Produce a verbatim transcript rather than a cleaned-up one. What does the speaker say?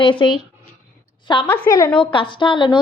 వేసి సమస్యలను, కష్టాలను.